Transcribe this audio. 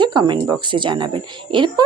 Comment বক্সে জানাবেন। এরপর।